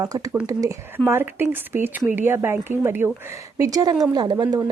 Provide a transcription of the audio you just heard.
ఆకట్టుకుంటుంది. Marketing, speech, media, banking మరియు విద్యారంగంలో అనుబంధం ఉన్న